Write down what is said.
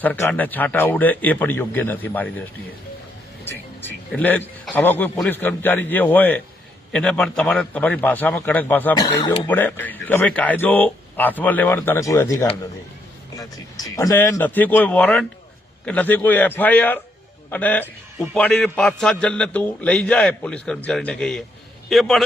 સરકારને છાંટા ઉડે એ પણ યોગ્ય નથી મારી દ્રષ્ટિએ. એટલે આવા કોઈ પોલીસ કર્મચારી જે હોય એને પણ તમારે તમારી ભાષામાં, કડક ભાષામાં કહી દેવું પડે કે ભાઈ, કાયદો હાથમાં લેવાનો તને કોઈ અધિકાર નથી. નથી. અને નથી કોઈ વોરંટ કે નથી કોઈ એફઆઈઆર, અને ઉપાડીને પાંચ સાત જણને તું લઈ જાય, પોલીસ કર્મચારીને કહીએ એ પણ.